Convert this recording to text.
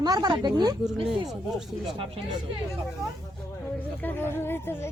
গরু লয়ে আছে, গরুর চিকিৎসা করতেছে।